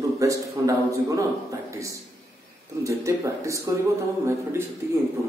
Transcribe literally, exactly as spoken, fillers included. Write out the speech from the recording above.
Best ଫଣ୍ଡା ହେଉଛି କ'ଣ? ପ୍ରାକ୍ଟିସ୍। ତମେ ଯେତେ ପ୍ରାକ୍ଟିସ୍ କରିବ, ତମ ମ୍ୟାଥମେଟିକ୍ସ ସେତିକି ଇମ୍ପ୍ରୁଭ।